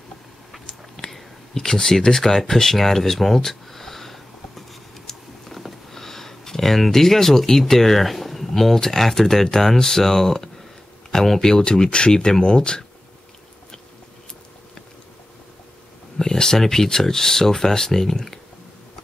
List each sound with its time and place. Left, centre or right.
0.9 s a sound: centre
11.1 s speech: centre
16.2 s speech: centre